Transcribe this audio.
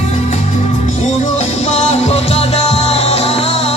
Unutmak o kadar.